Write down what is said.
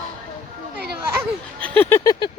Merhaba.